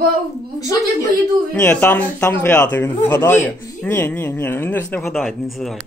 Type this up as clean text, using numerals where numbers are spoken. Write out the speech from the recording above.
Будь-яку їду він. Ні, там вряд ли він вгадає. Ні, він не вгадає, не задавай.